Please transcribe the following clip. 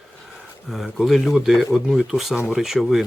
Коли люди одну і ту саму речовину